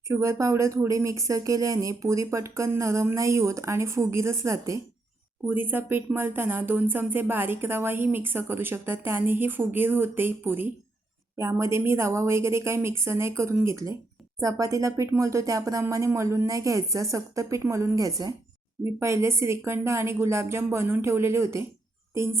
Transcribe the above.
Sugar powder थोडी mix केल्याने पुरी पटकन नरम नाही होत आणि फुगीरच राहते. पुरीचा पीठ मळताना 2 चमचे बारीक रवाही मिक्स करू शकता, त्यानेही फुगीर होते पुरी. यामध्ये मी रवा वगैरे काही मिक्स नाही करून घेतले. चपातीला पीठ मळतो त्याप्रमाणे मळून नाही घ्यायचं, सक्त पीठ मळून घ्यायचं आहे. मी पहिले श्रीखंड आणि गुलाबजाम बनवून ठेवलेले होते. 3